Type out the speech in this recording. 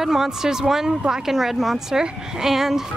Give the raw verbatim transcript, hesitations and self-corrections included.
Red monsters, one black and red monster, and